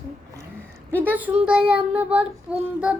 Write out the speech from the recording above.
Bir de şunda yenme var. Bunda.